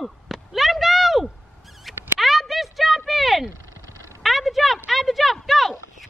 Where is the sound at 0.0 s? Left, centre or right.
Centre.